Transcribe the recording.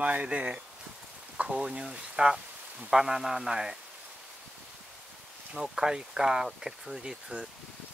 前で購入したバナナ苗の開花結実。